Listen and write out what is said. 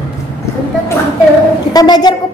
Kita belajar.